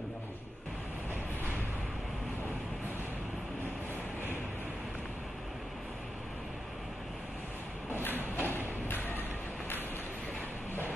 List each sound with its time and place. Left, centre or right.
8.4 s thump: left